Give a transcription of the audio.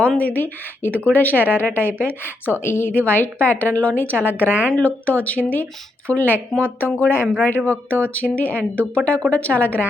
బాగుంది ఇది. ఇది కూడా షరారా టైపే. సో ఇది వైట్ ప్యాటర్న్లోని చాలా గ్రాండ్ లుక్తో వచ్చింది. ఫుల్ నెక్ మొత్తం కూడా ఎంబ్రాయిడరీ వర్క్తో వచ్చింది. అండ్ దుప్పటా కూడా చాలా గ్రాండ్.